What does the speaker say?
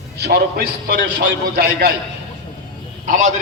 সর্বস্তরে সর্ব জায়গায় আমাদের।